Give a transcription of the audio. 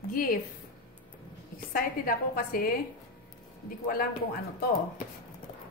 Gift. Excited ako kasi hindi ko alam kung ano to.